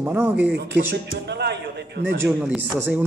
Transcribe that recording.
No? Che Non sono né giornalaio né né giornalista. Giornalista, sei un